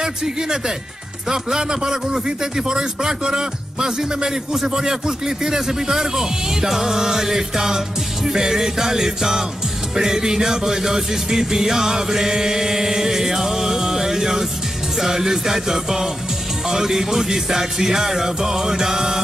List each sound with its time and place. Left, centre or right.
0.0 s music: right
1.3 s a man's voice: centre
3.8 s music: centre